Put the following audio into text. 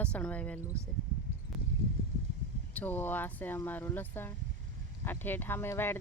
લસણ વાવેલું છે. જો આ છે અમારું લસણ. આ ઠેઠ સામે વાડ.